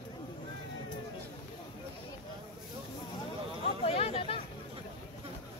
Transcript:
Apa ya, Tata?